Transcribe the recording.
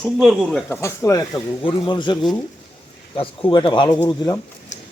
সুন্দর গরু, একটা ফার্স্ট ক্লাস একটা গরু, গরিব মানুষের গরু। আজ খুব একটা ভালো গরু দিলাম।